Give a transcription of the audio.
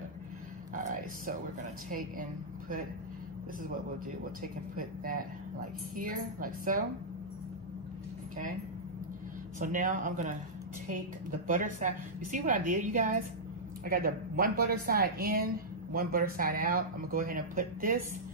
All right, so we're gonna take and put, this is what we'll do. We'll take and put that like here, like so. Okay. So now I'm gonna take the butter side. You see what I did, you guys? I got the one butter side in, one butter side out. I'm gonna go ahead and put this.